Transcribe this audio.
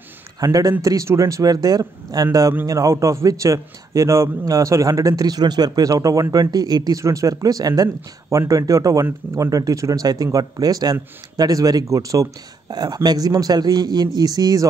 103 students were there, and out of which 103 students were placed out of 120, 80 students were placed, and then 120 out of 120 students I think got placed, and that is very good. So maximum salary in ECE is